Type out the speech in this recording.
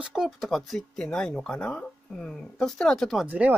スコープとかはついてないのかな。うん。そしたらちょっとまあズレは